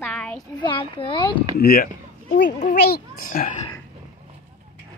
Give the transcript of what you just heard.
Bars. Is that good? Yeah. Great.